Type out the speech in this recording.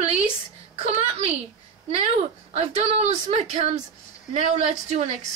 Police, come at me. Now, I've done all the Smecams. Now let's do an